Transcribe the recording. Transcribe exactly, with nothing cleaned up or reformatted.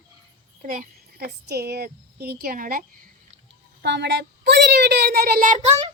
അതെ, റെസ്റ്റ് ചെയ്ത് ഇരിക്കുകയാണ് അവിടെ. അപ്പോൾ നമ്മുടെ പുതിയൊരു വീഡിയോ വരുന്നവരെല്ലാവർക്കും.